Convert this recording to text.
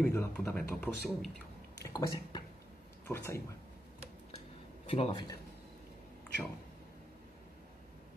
Vi do l'appuntamento al prossimo video e come sempre, forza Juve, fino alla fine. Ciao.